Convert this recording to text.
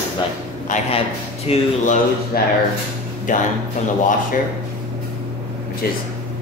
But I have two loads that are done from the washer, which is